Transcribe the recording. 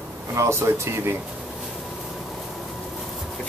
And also a TV. If